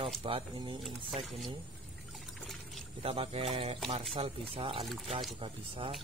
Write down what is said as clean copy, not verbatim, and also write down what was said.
Obat ini insek ini kita pakai Marshal bisa, Alika juga bisa.